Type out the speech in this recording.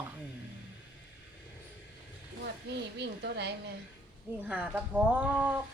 งวดนี้วิ่งตัวไหนแม่ วิ่ง 5 กับ 6